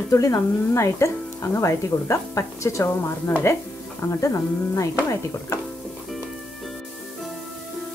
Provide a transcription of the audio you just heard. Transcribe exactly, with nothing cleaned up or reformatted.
വെളുത്തുള്ളി നന്നായിട്ട് അങ്ങ് വഴറ്റി കൊടുക്കുക. പച്ച ചുവ മാറുന്നവരെ അങ്ങോട്ട് നന്നായിട്ട് വഴറ്റി കൊടുക്കാം.